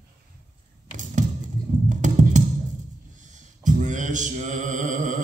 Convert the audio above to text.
Precious.